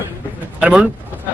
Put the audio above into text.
आणि म्हणून.